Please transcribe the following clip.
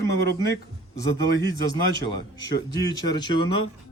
Фірма-виробник заздалегідь зазначила, що діюча речовина.